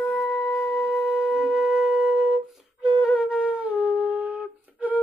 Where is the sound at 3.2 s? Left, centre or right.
Right.